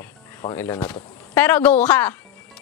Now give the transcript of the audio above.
Pang ilan na to? Pero go ka.